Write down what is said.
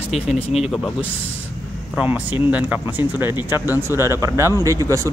Pasti finishingnya juga bagus. Rong mesin dan kap mesin sudah dicat dan sudah ada peredam. Dia juga sudah